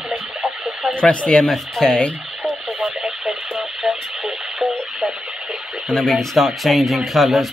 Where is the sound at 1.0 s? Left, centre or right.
Left.